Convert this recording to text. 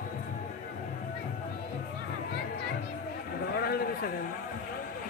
गावडा सगळ्यांना.